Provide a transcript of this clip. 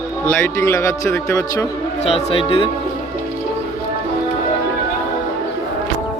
Lighting লাগাচ্ছে দেখতে পাচ্ছ চার সাইডে।